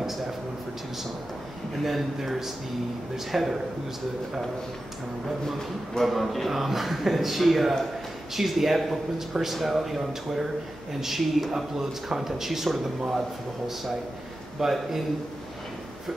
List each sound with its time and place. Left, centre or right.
1.9 s a man's voice: centre
6.0 s a man's voice: centre
14.6 s a man's voice: centre